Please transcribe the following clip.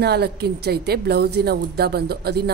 14 inch ಐತೆ. ಬ್ಲೌಸಿನ ಉದ್ದ ಬಂದು.